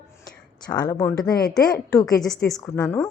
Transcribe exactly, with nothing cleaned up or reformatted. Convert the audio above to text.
చాలా బాగుంటుంది. నేనైతే టూ కేజీస్ తీసుకున్నాను.